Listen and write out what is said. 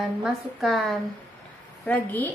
Masukkan ragi.